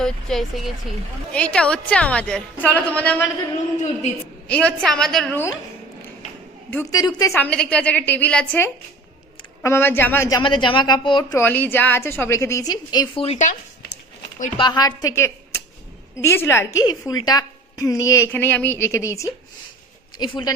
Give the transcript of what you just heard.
হচ্ছে এসে গেছি। এইটা হচ্ছে আমাদের। চলো তোমাদের আমাদের রুম ট্যুর দিচ্ছি। এই হচ্ছে আমাদের রুম। ঢুকতে ঢুকতে সামনে দেখতে পাচ্ছি একটা টেবিল আছে। আমার জামাদের জামা কাপড়, ট্রলি যা আছে সব রেখে দিয়েছি। এই ফুলটা ওই পাহাড় থেকে দিয়েছিল আর কি, এই ফুলটা নিয়ে এখানেই আমি রেখে দিয়েছি। এই ফুলটা।